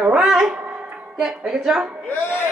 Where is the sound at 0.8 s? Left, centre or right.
Right.